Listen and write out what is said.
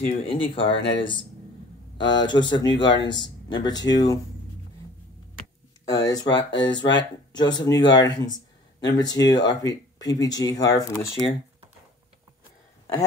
IndyCar, and that is Josef Newgarden's number 2. Is right Josef Newgarden's number 2 PPG car from this year. I